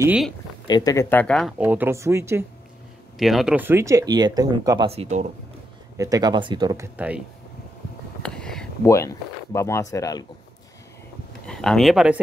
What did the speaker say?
Y este que está acá, otro switch, tiene otro switch y este es un capacitor. Este capacitor que está ahí. Bueno, vamos a hacer algo. A mí me parece